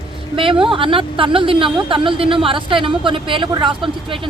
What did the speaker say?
మేము అన్న తన్నులు తిన్నాము, అరెస్ట్ అయినాము, కొన్ని పేర్లు కూడా రాసుకుని సిచ్యువేషన్.